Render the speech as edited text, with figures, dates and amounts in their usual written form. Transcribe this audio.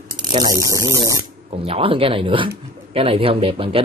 Cái này cũng còn nhỏ hơn cái này nữa. Cái này thì không đẹp bằng cái.